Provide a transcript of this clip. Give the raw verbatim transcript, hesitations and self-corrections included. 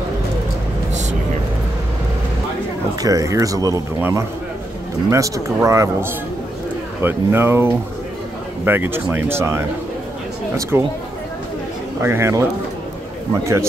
Let's see here. Okay, here's a little dilemma. Domestic arrivals, but no baggage claim sign. That's cool. I can handle it. I'm gonna catch